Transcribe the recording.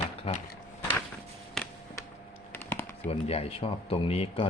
นะครับ ส่วนใหญ่ชอบตรงนี้ก็